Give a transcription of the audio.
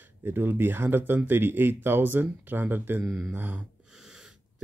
It will be 138,300.